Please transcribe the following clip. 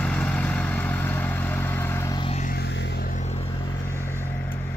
(no speech)